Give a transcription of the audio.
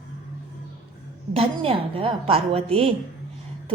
धन्य ग पार्वती.